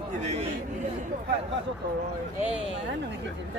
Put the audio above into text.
快速道路。哎。咱两个。